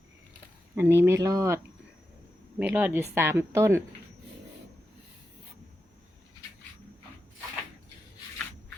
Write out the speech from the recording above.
อันนี้ไม่รอด ไม่รอดอยู่สามต้น